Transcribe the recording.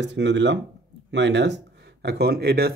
চিহ্ন দিলাম, মাইনাস। এখন এটা।